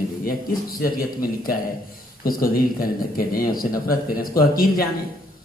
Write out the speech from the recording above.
या किस शरीयत में लिखा है कि उसको ज़लील करें, धक्के दें, उससे नफरत करें, उसको हकीर जाने।